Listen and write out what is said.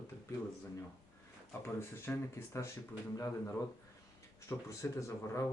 Терпіла за нього. А первосвященники і старші повідомляли народ, щоб просити за Варавву.